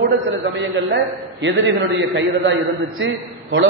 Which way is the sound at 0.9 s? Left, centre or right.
Right.